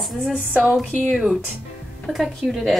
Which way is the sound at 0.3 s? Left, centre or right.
Right.